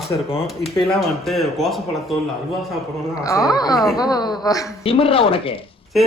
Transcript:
ஆசை இருக்கும். இப்ப எல்லாம் வந்துட்டு கோசப்பழத்தோல் அல்வா சாப்பிடணும்னு ஆசை. திமிர்றா உனக்கு. சரி.